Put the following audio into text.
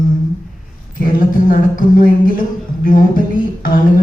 കേരളത്തിൽ നടക്കുന്നുവെങ്കിലും ഗ്ലോബലി ആളുകൾ.